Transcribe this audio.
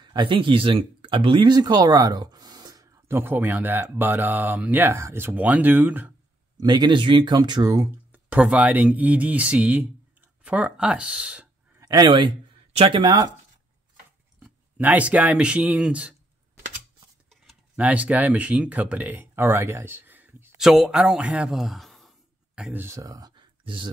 I believe he's in Colorado. Don't quote me on that. But yeah, it's one dude making his dream come true, providing EDC for us. Anyway, check him out. Nice Guy Machines. Nice Guy Machine Company. All right, guys. So I don't have a... This is